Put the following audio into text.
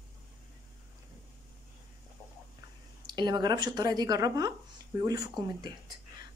اللي ما جربش الطريقة دي جربها ويقول لي في الكومنتات.